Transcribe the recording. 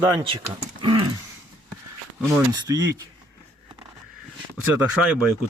Данчика. Воно він стоїть. Оце та шайба, яку